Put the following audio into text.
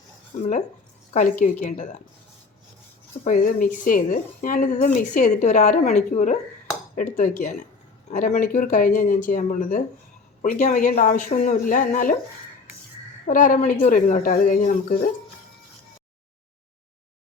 നമ്മൾ കലക്കി വയ്ക്കേണ്ടതാണ്. അപ്പോൾ ഇത് മിക്സ് ചെയ്ത്, ഞാനിത് മിക്സ് ചെയ്തിട്ട് ഒരു അരമണിക്കൂർ എടുത്ത് വയ്ക്കുകയാണ്. അരമണിക്കൂർ കഴിഞ്ഞാൽ ഞാൻ ചെയ്യാൻ പോണത്. പുളിക്കാൻ വയ്ക്കേണ്ട ആവശ്യമൊന്നുമില്ല, എന്നാലും ഒരു അരമണിക്കൂർ ഇരുന്നോട്ടെ. അത് കഴിഞ്ഞ് നമുക്കിത്.